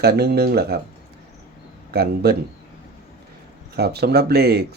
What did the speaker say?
กับ11แหละครับ กันเบิ้ล ครับสำหรับเลข